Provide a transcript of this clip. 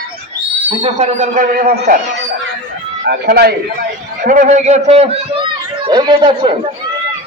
দ্বিতীয় স্থানে দল করবে স্টার। খেলায় শুরু হয়ে গেছে, এগিয়ে যাচ্ছে।